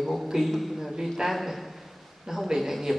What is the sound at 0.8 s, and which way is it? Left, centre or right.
A man's voice, centre.